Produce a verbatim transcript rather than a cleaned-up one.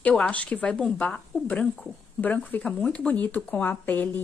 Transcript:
Eu acho que vai bombar o branco. O branco fica muito bonito com a pele.